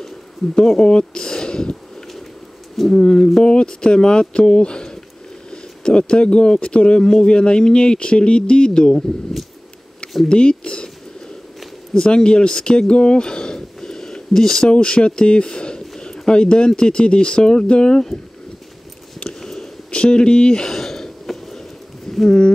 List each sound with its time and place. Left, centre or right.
0.6 s speech: left
2.9 s speech: left
7.0 s speech: centre
7.2 s speech: left
10.3 s speech: left
11.9 s speech: left
13.7 s a sound: centre
14.7 s speech: left
19.2 s a sound: centre
19.9 s speech: left
20.6 s a sound: centre